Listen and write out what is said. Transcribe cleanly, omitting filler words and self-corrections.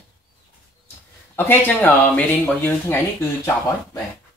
OK អញ្ចឹងមេរៀនរបស់យើងថ្ងៃនេះគឺចប់ហើយបាទ។